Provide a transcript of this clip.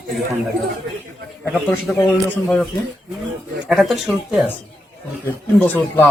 একাত্তরের সাথে কতদিন আছেন ভাই আপনি? ৭১ শুরুতে আছি। 3 বছর প্লাস।